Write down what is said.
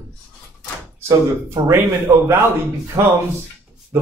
So the foramen ovale becomes the